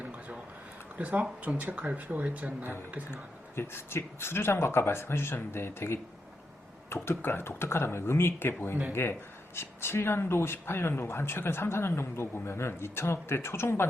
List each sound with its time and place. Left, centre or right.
0.9 s speech: right
3.1 s speech: left